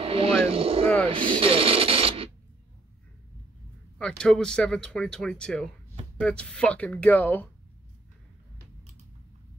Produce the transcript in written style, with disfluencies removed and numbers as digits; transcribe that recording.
1. Oh, shit. October 7th, 2022. Let's fucking go.